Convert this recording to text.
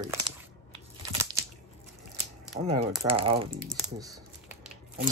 I'm not gonna try all these because I'm